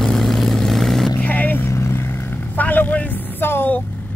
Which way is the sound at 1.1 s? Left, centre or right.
Left.